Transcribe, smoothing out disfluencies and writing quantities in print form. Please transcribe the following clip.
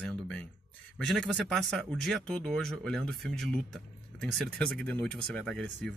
Bem. Imagina que você passa o dia todo hoje olhando filme de luta. Eu tenho certeza que de noite você vai estar agressivo.